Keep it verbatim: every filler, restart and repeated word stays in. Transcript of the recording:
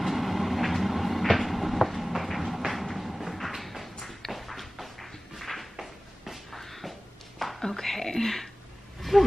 Okay. Ooh,